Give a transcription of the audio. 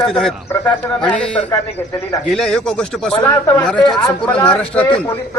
आहेत आणि गेल्या 1 ऑगस्टपासून महाराष्ट्रात, संपूर्ण महाराष्ट्रातून.